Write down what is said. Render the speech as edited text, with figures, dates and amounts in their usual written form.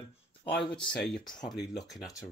I would say you're probably looking at